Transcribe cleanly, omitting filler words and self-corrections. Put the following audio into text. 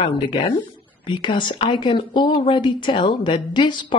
Round again, because I can already tell that this part.